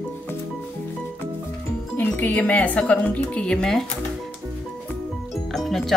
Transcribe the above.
इनके ये मैं ऐसा करूँगी कि ये मैं अपने।